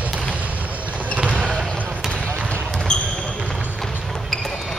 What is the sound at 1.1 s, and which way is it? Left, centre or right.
Basketball bounce, right.